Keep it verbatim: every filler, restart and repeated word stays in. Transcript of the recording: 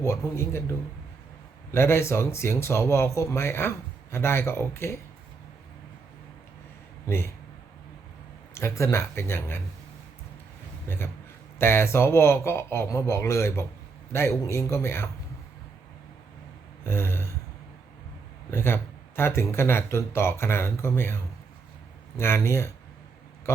โหวตอุ๊งอิ๊งกันดู แล้วได้สองเสียงสวครบไหมอ้าวถ้าได้ก็โอเค นี่ ลักษณะเป็นอย่างนั้น นะครับ แต่สวก็ออกมาบอกเลยบอกได้อุ๊งอิ๊งก็ไม่เอา เออ นะครับ ถ้าถึงขนาดจนต่อขนาดนั้นก็ไม่เอา งานนี้